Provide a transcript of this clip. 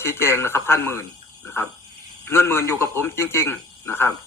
ชี้แจงนะครับ ท่านหมื่นนะครับ เงินหมื่นอยู่กับผมจริง ๆ นะครับ